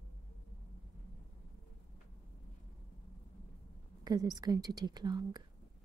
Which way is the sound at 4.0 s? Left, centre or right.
Centre.